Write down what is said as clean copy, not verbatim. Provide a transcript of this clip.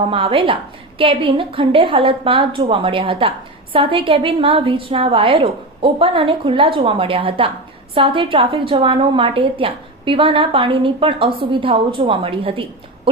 આવેલા કેબિન ખંડેર હાલતમાં જોવા મળ્યા હતા. સાથે કેબિનમાં વીજના વાયરો ઓપન અને ખુલ્લા જોવા મળ્યા હતા. સાથે ટ્રાફિક જવાનો માટે ત્યાં પીવાના પાણીની પણ અસુવિધાઓ જોવા મળી હતી.